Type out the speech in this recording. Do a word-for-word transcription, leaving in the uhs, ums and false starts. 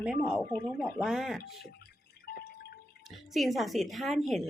แม่หมอคงต้องบอกว่า สิ่งศักดิ์สิทธิ์ท่านเห็น